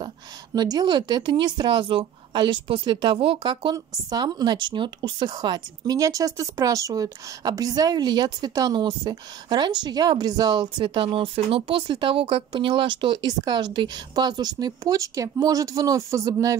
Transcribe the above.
Но делают это не сразу, а лишь после того, как он сам начнет усыхать. Меня часто спрашивают, обрезаю ли я цветоносы. Раньше я обрезала цветоносы, но после того, как поняла, что из каждой пазушной почки может вновь возобновиться